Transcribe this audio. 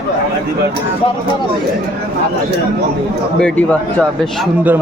বেটি বাচ্চা, বেশ সুন্দর।